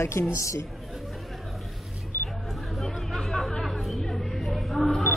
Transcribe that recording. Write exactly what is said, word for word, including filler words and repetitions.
김씨.